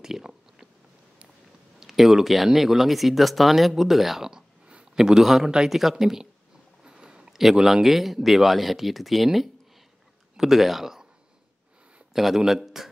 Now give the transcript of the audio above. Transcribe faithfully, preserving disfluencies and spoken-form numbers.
තියෙනවා. ඒගොල්ලෝ කියන්නේ ඒගොල්ලන්ගේ සිද්ධස්ථානයක් බුද්ධ ගයාව. මේ බුදුහාමුදුරන්ට අයිති එකක් නෙමෙයි. ඒගොල්ලන්ගේ දේවාලය හැටියට තියෙන්නේ බුද්ධ ගයාව. දැන් අද වුණත්.